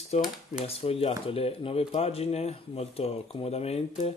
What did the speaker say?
Abbiamo sfogliato le 9 pagine molto comodamente.